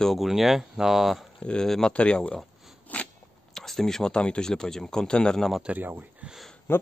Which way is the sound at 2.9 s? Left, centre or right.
Left.